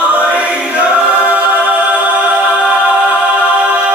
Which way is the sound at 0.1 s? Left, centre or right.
Right.